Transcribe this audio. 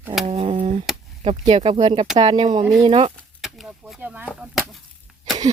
กับเกี่ยวกับเพื่อนกับซานยังบ่มีเนาะ เราผัวเจ้ามาก่อน.